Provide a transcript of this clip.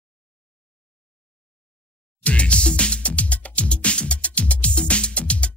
Bass.